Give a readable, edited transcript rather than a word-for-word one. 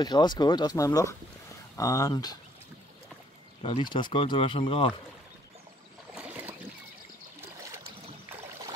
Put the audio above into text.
Ich rausgeholt aus meinem Loch und da liegt das Gold sogar schon drauf.